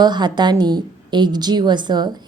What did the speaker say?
हाताने एकजीव असं.